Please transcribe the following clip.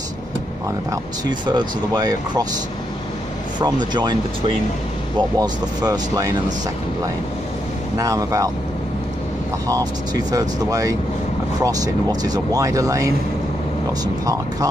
I'm about 2/3 of the way across from the join between what was the first lane and the second lane. Now I'm about a half to 2/3 of the way across in what is a wider lane. Got some parked cars.